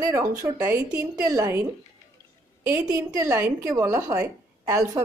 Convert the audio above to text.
অংশটা, এই তিনটে লাইনকে বলা হয় অ্যালফা।